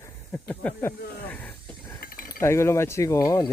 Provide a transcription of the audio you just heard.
자, 이걸로 마치고.